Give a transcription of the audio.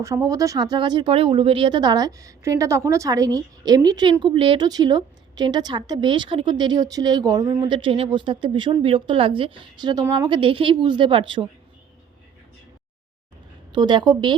সম্ভবত সাঁতরাগাছির পরে উলুবেড়িয়াতে দাঁড়ায়। ট্রেনটা তখনও ছাড়েনি। এমনি ট্রেন খুব লেটও ছিল, ট্রেনটা ছাড়তে বেশ খানিকক্ষণ দেরি হচ্ছিলো। এই গরমের মধ্যে ট্রেনে বসে থাকতে ভীষণ বিরক্ত লাগছে, সেটা তোমরা আমাকে দেখেই বুঝতে পারছো। তো দেখো বেশ।